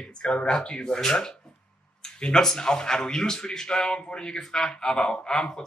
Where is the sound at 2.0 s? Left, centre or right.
Left.